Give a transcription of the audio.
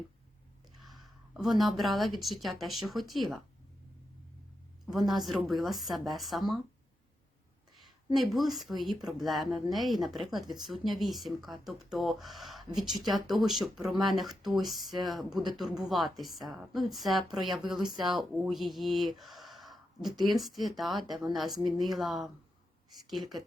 Вона брала від життя те, що хотіла. Вона зробила себе сама. В неї були свої проблеми, в неї, наприклад, відсутня вісімка, тобто відчуття того, що про мене хтось буде турбуватися. Ну, це проявилося у її дитинстві, та, де вона змінила скільки.